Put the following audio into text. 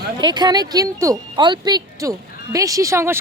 এখানে কিন্তু অল্প একটু বেশি সংস্কার।